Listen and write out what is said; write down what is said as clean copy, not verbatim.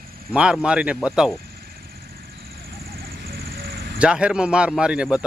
માર મારીને બતાવો, જાહેરમાં માર મારીને બતાવો.